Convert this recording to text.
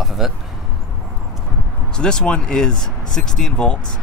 Off of it. So this one is 16 volts.